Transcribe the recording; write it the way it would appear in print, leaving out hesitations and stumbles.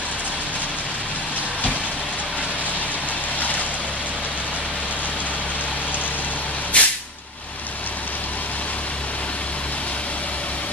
(no speech)